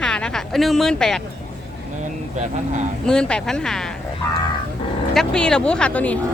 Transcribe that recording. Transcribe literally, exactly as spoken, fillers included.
หานะคะหนึ่งหมื่นแปด หมื่นแปดพันหา หมื่นแปดพันหา จักปีละบุค่ะตัวนี้